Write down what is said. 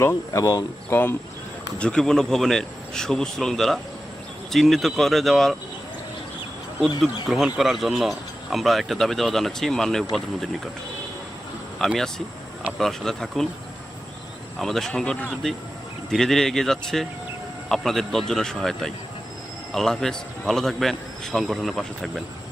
রং এবং কম ঝুঁকিপূর্ণ ভবনের সবুজ রং দ্বারা চিহ্নিত করে দেওয়ার উদ্যোগ গ্রহণ করার জন্য আমরা একটা দাবি দেওয়া জানাচ্ছি মাননীয় প্রধানমন্ত্রীর নিকট। আমি আছি, আপনারা সাথে থাকুন। আমাদের সংগঠন যদি ধীরে ধীরে এগিয়ে যাচ্ছে আপনাদের 10 জনের সহায়তায়। আল্লাহ হাফেজ, ভালো থাকবেন, সংগঠনের পাশে থাকবেন।